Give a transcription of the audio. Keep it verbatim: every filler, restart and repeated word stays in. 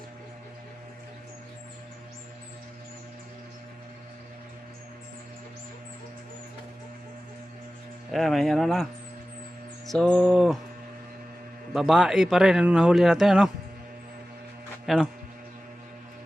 Ayan, may ano na. So, babae pa rin ang nahuli natin, ano? Ayan, oh.